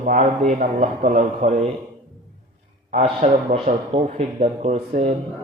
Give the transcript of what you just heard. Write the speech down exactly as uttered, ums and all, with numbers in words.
জুমার দিন আল্লাহ তাআলার ঘরে আসার বসার তৌফিক দান করেছেন।